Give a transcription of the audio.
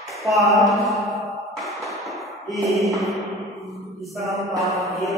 Part A, इसका नाम part A.